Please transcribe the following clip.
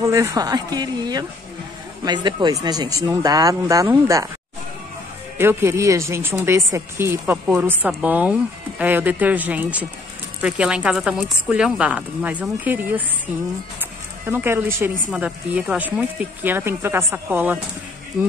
Vou levar, queria. Mas depois, né, gente? Não dá, não dá, não dá. Eu queria, gente, um desse aqui pra pôr o sabão, o detergente. Porque lá em casa tá muito esculhambado. Mas eu não queria assim. Eu não quero lixeira em cima da pia, que eu acho muito pequena. Tem que trocar sacola em